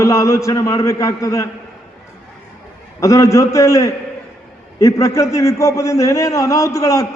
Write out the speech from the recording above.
ಆಲೋಚನೆ ಮಾಡಬೇಕಾಗ್ತದೆ. ಅದರ ಜೊತೆಯಲ್ಲಿ ಈ ಪ್ರಕೃತಿ ವಿಕೋಪದಿಂದ ಏನೇನು ಅನಾಹುತಗಳಾಗ್ತವೆ.